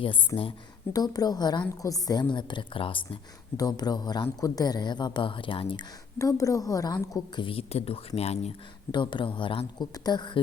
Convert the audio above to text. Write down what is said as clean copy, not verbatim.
Ясне, доброго ранку, земле прекрасне, доброго ранку, дерева багряні, доброго ранку, квіти духмяні, доброго ранку, птахи.